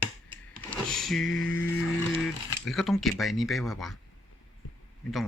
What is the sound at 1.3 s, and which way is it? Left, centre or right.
Music, left.